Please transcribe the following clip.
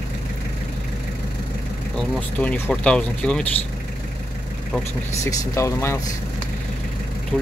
Almost 24,000 kilometers, approximately 16,000 miles. 2.